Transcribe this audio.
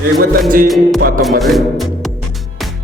7519.